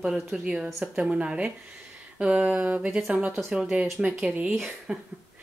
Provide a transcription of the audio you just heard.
Cumpărături săptămânale. Vedeți, am luat tot felul de șmecherii.